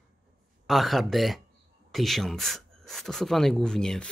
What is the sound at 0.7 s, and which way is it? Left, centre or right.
Speech, centre.